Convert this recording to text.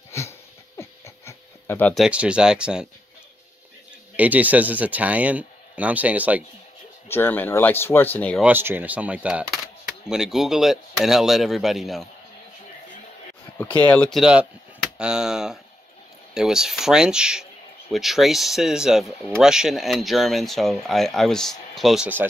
About Dexter's accent. AJ says it's Italian, and I'm saying it's like German or like Schwarzenegger, Austrian or something like that. I'm going to Google it, and I'll let everybody know. Okay, I looked it up. It was French with traces of Russian and German, so I was closest. I